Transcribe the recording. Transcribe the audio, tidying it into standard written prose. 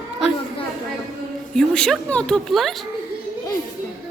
Ay. Yumuşak mı o toplar? İşte.